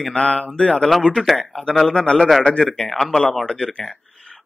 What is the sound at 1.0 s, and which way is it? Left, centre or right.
A man's voice, centre.